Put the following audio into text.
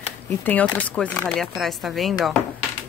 E tem outras coisas ali atrás, tá vendo, ó?